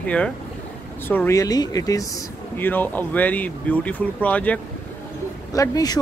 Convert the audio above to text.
Here. So really it is, a very beautiful project. Let me show.